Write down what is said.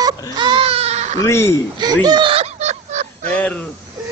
Ri, ri. R.